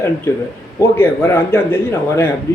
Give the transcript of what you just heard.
அனுப்பிச்சிடுறேன். Okay, வர 5ஆம் தேதி நான் வரேன் அப்படின்னு.